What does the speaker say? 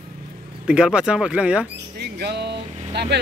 Tinggal pajang Pak Gilang ya. Tinggal tampil.